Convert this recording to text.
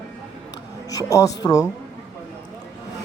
Şu Astro.